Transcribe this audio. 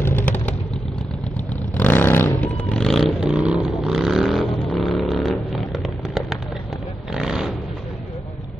(no speech)